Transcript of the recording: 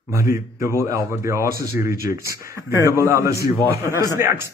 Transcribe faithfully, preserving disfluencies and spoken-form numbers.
Maar die dubbel L, want die H's is die rejects. Die dubbel L is die waar. Is nie ek.